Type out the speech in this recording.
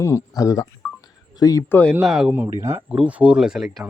அதுதான். ஸோ இப்போ என்ன ஆகும் அப்படின்னா, குரூப் 4ல் செலக்ட் ஆன.